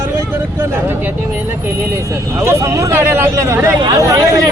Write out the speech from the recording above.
कारवाई करत का नाही? त्या त्या वेळेला केलेले आहे सर. समोर गाड्या लागल्या.